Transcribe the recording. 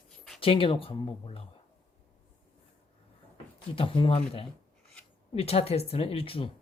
쟁겨놓고 한번 먹어보려고요. 일단 궁금합니다. 1차 테스트는 1주.